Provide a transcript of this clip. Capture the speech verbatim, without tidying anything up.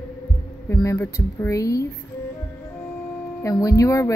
Remember to breathe. And when you are ready,